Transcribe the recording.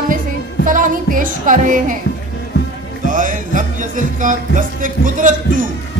से सलामी पेश कर रहे हैं। खुदाए लम यज़ल का दस्ते कुदरत तू।